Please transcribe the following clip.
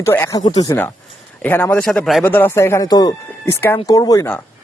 তো একা করতেছি না, এখানে আমাদের সাথে ড্রাইভারদের আছে, এখানে তো স্ক্যাম করবোই না।